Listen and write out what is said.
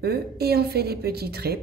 E et on fait des petits traits.